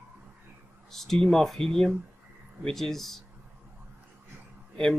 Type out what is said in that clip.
Steam of helium, which is M.